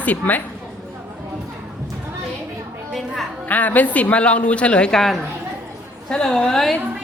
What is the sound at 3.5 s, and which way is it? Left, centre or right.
A woman's voice, left.